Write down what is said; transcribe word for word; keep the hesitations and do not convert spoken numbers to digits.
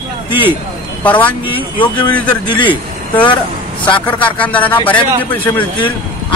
ती परवानगी योग्य वेळी जर दिली तर साखर कारखानदारांना बऱ्यापैकी पैसे मिळतील.